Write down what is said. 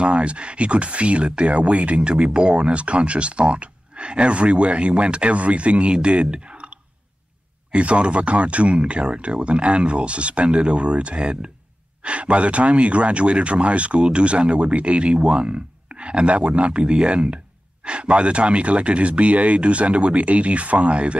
Eyes. He could feel it there, waiting to be born as conscious thought. Everywhere he went, everything he did. He thought of a cartoon character with an anvil suspended over its head. By the time he graduated from high school, Dussander would be 81, and that would not be the end. By the time he collected his B.A., Dussander would be 85.